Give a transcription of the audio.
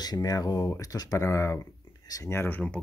Si me hago, esto es para enseñároslo un poco.